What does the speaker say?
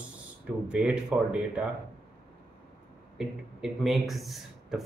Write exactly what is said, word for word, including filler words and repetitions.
To wait for data, it, it makes the